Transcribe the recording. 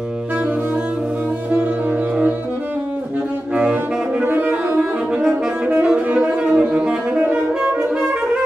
(no speech)